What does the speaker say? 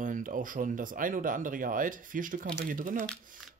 Und auch schon das ein oder andere Jahr alt. 4 Stück haben wir hier drinne.